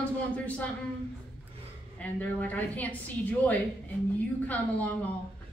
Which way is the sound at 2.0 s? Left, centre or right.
Centre.